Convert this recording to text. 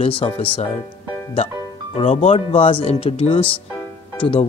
Police officer. The robot was introduced to the